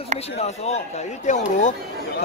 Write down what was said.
스매싱 나와서 자, 1대0으로.